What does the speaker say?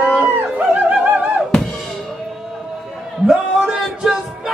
Lord, it just